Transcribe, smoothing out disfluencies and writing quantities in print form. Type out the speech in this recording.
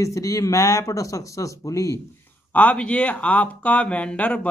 3 mapped successfully. अब ये आपका वेंडर।